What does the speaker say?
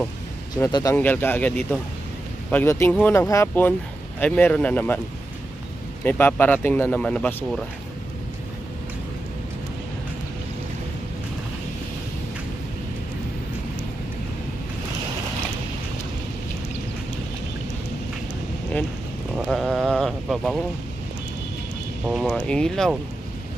So natatanggal kaagad dito. Pagdating ho ng hapon ay meron na naman. May paparating na naman na basura. Ayan, mga pabango, o mga ilaw.